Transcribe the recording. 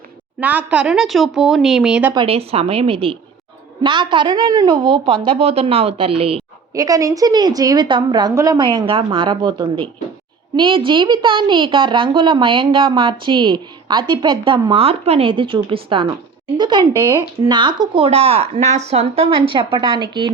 నా కరుణ చూపు నీ మీద పడే సమయం ఇది. నా కరుణను నువ్వు పొందబోతున్నావు తల్లి. ఇక నుంచి నీ జీవితం రంగులమయంగా మారబోతుంది. నీ జీవితాన్ని ఇక రంగులమయంగా మార్చి అతిపెద్ద మార్పు అనేది చూపిస్తాను. ఎందుకంటే నాకు కూడా నా సొంతం అని చెప్పడానికి.